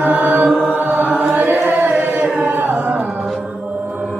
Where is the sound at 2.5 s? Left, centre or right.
Right.